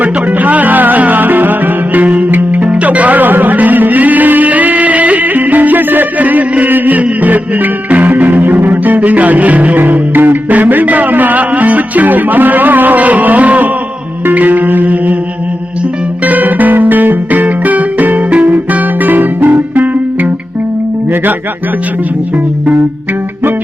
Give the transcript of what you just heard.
တော့ထား ကြောက်ပါတော့ဘူး။ ရက်စက်လေးရဲ့ဒီ ယူတင်ကရဲ့ ဘယ်မိန်းမမှ မချစ်ဝံ့ပါတော့။ ငယ်ကအချစ်ကို မ